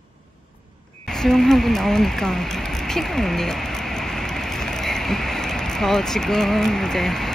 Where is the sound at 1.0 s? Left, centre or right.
Centre.